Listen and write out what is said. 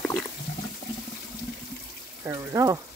There we go.